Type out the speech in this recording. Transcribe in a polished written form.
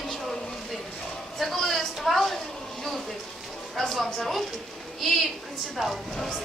Іншої людини. Це коли ставали люди разом за руки і присідали.